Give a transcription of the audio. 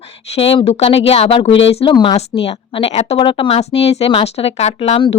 সে দোকানে গিয়ে আবার ঘুরে এসেছিল মাছ নিয়ে, মানে এত বড় একটা মাছ নিয়ে এসে মাছটারে কাটলাম।